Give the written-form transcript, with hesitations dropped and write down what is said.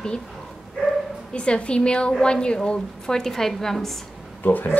Feet. Is a female, 1 year old, 45 grams. Dwarf.